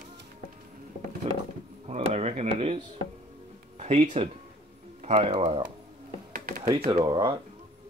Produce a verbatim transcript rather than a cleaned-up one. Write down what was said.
What do they reckon it is? Peated pale ale. Peated, all right.